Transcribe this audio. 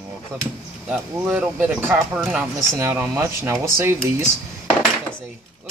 We'll clip that little bit of copper, not missing out on much. Now we'll save these because they look